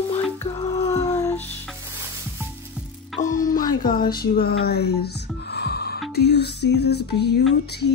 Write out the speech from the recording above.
Oh my gosh. Oh my gosh, you guys. Do you see this beauty?